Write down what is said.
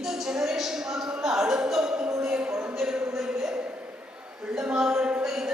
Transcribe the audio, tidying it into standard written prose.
இந்த ஜெனரேஷன் மாத்திரம் இல்ல, அடுத்த உங்களுடைய குழந்தைகள் கூட இங்கே பிள்ளைமார்கள் கூட இதை.